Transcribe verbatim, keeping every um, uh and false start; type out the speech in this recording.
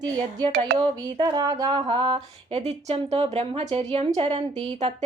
యద్యతయో వీతరాగాః యదిచ్చంతో బ్రహ్మచర్యం చరంతి తత్తే.